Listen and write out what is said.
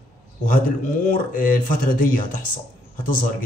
وهذه الأمور الفترة دي هتحصل، هتظهر.